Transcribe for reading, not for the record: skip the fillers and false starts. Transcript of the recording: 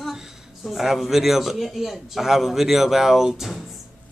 I have a video about.